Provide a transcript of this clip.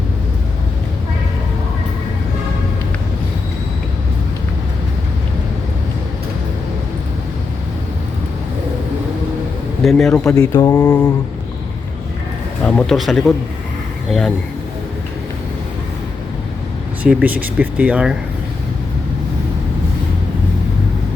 Then meron pa ditong motor sa likod. Ayan. CB650R.